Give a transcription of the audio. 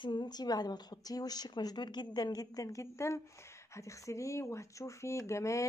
ان انتي بعد ما تحطيه وشك مشدود جدا جدا جدا. هتغسليه وهتشوفي جمال.